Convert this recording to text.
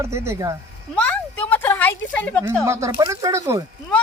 येते का? मग तो मात्र हाय दिसायला फक्त. म्हातारपणच चढत होय. मग.